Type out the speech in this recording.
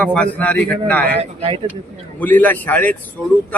फासणारी घटना आहे. मुलीला शाळेत सोडू का?